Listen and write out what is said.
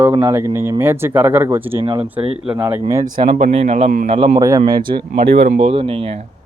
நாளைக்கு நீங்கள் மேய்ச்சி கறக்கறக்கு வச்சுட்டீங்கனாலும் சரி, இல்லை நாளைக்கு மேய்ச்சி செனை பண்ணி நல்ல முறையாக மேய்ச்சி மடி வரும்போது நீங்கள்.